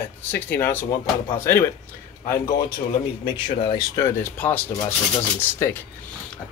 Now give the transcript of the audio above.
16 ounces of 1 pound of pasta. Anyway, I'm going to, let me make sure that I stir this pasta right so it doesn't stick. I